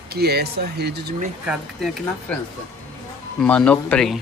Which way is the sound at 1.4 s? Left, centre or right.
Centre.